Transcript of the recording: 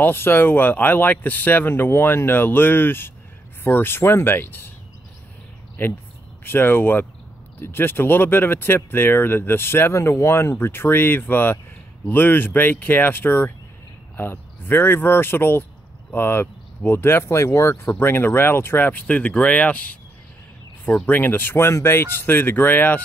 Also, I like the 7-to-1 Lew's for swim baits. And so just a little bit of a tip there, the 7-to-1 Retrieve Lew's Baitcaster, very versatile, will definitely work for bringing the rattle traps through the grass, for bringing the swim baits through the grass.